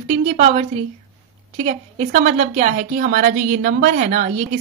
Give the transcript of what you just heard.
15 की पावर 3। ठीक है, इसका मतलब क्या है कि हमारा जो ये नंबर है ना, ये किस